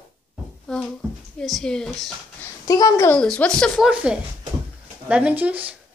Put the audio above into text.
Oh, yes, he is. I think I'm gonna lose. What's the forfeit? Lemon juice?